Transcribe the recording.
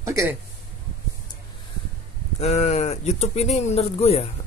Oke. YouTube ini menurut gue ya.